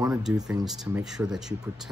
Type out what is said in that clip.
Want to do things to make sure that you protect.